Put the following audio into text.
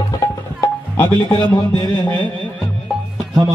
अगली क्रम हम दे रहे हैं। हम।